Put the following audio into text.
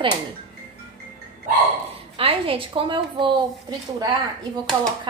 Creme. Aí, gente, como eu vou triturar e vou colocar